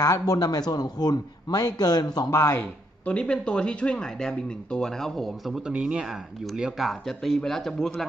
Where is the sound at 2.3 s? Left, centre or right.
Left.